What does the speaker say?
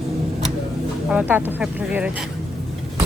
Але тато хай провірить.